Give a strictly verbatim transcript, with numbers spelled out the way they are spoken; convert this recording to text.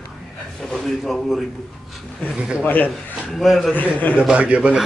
Dapat duit lima puluh ribu. Lumayan. Lumayan tadi. Udah bahagia banget.